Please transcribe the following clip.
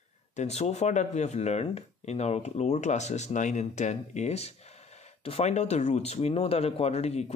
Then so far that we have learned in our lower classes 9 and 10 is to find out the roots. We know that a quadratic